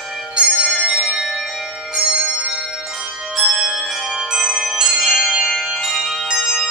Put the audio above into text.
(no speech)